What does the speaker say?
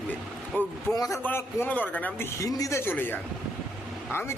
ও promotion করার কোনো দরকার নেই, আপনি হিন্দিতে চলে যান। আমি।